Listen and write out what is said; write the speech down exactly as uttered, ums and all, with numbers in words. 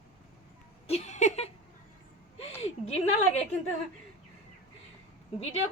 ঘৃণা লাগে কিন্তু ভিডিও।